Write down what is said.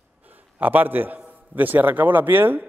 Aparte de si arrancamos la piel,